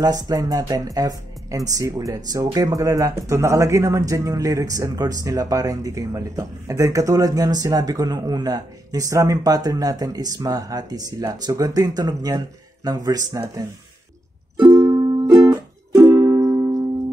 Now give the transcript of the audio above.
Last line natin, F and C ulit. So huwag kayo mag-alala. So nakalagay naman dyan yung lyrics and chords nila para hindi kayo malito. And then katulad nga nung sinabi ko nung una, yung strumming pattern natin is mahati sila. So ganito yung tunog niyan ng verse natin.